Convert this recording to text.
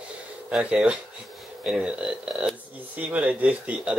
Okay, wait a minute. You see what I did the other.